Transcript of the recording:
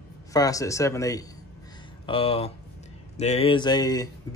5, 6, 7, 8. There is a